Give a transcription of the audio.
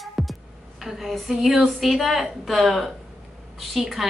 Okay, so you'll see that the sheet kind